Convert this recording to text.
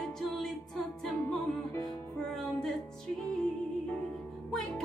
Little mom from the tree. Wake.